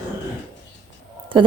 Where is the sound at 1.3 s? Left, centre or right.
Right.